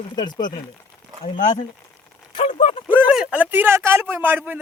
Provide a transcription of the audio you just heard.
తడిసిపోతున్నాడు అది మాసం. అలా తీరా కాలిపోయి మాడిపోయింది.